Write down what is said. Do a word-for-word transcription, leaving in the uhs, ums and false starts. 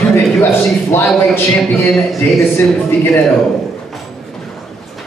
U F C flyweight champion Deiveson Figueiredo.